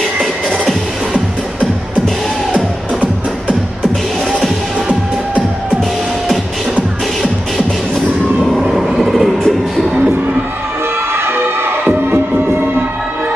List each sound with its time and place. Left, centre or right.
8.5 s vehicle: centre
9.0 s a sound: centre
11.1 s music: right